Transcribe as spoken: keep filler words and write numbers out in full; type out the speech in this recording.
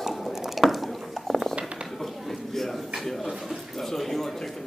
Yeah, yeah. So you wanna take a